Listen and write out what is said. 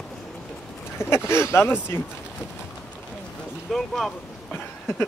Dar nu simt. Dă-mi cu apă.